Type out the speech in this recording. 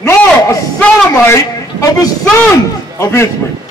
Nor a sodomite of the sons of Israel.